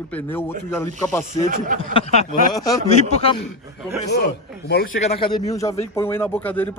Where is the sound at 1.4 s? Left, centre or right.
Right.